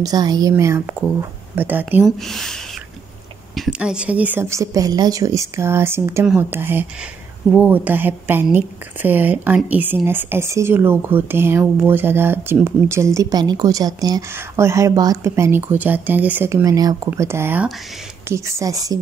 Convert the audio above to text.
हैं ये मैं आपको बताती हूँ। अच्छा जी, सबसे पहला जो इसका सिम्टम होता है वो होता है panic, fear, uneasiness. ऐसे जो लोग होते हैं वो बहुत ज़्यादा जल्दी पैनिक हो जाते हैं और हर बात पे पैनिक हो जाते हैं। जैसा कि मैंने आपको बताया कि एक्सेसिव।